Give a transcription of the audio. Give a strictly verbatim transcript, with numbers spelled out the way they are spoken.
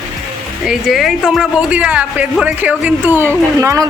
এই যে এই তোমরা বৌদিরা পেট ভরে খেয়েও কিন্তু ননদ।